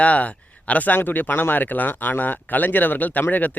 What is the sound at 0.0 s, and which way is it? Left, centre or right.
Speech, left.